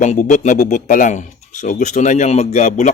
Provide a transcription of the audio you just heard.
Bubot na bubot pa lang. So gusto na niyang magbulak.